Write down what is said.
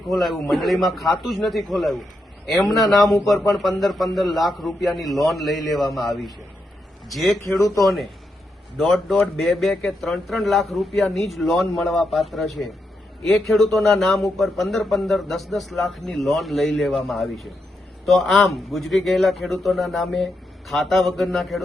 ખોલાવ્યું, મંડળીમાં ખાતું જ નથી ખોલાવ્યું, એમના નામ ઉપર પણ 15-15 લાખ રૂપિયાની લોન લઈ લેવામાં આવી છે. જે ખેડૂતોને 1.5 1.5, 2-2 કે 3-3 લાખ રૂપિયાની જ લોન મળવા પાત્ર છે, એ ખેડૂતોના નામ ઉપર 15-15, 10-10 લાખની લોન લઈ લેવામાં આવી છે. તો આમ ગુજરી ગયેલા ખેડૂતોના નામે, ખાતા વગરના ખેડૂતો.